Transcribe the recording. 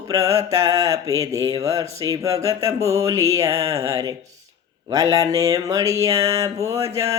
પ્રતાપે દેવર્ષિ ભગત બોલિયા રે. વાલાને મળ્યા ભોજ.